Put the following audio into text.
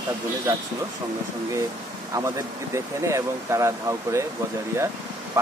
জন্য যাচ্ছিল, সঙ্গে সঙ্গে আমাদেরকে দেখে নেয় এবং তারা ধাও করে গজারিয়া।